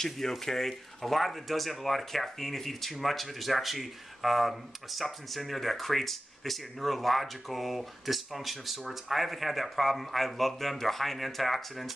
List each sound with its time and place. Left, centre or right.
0.0 s speech: centre